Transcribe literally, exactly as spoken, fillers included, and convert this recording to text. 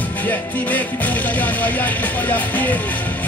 Yeah, team making moves, I know I Yankee fire.